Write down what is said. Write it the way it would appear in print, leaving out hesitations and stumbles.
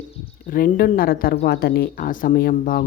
2:30 తర్వాతనే ఆ సమయం బాగు.